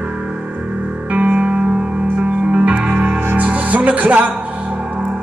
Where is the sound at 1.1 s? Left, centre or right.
Right.